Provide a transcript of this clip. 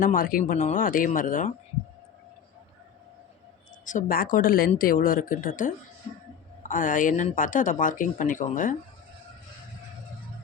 Marking பண்ணுவாங்களோ அதே மாதிரி தான். ஸோ பேக்கோட லென்த் எவ்வளோ இருக்குன்றத என்னென்னு பார்த்து அதை மார்க்கிங் பண்ணிக்கோங்க.